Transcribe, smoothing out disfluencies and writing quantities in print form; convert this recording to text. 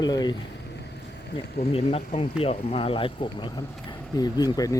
เลย เนี่ยผมเห็นนักท่องเที่ยวมาหลายกลุ่มแล้วครับนี่วิ่งไปนี่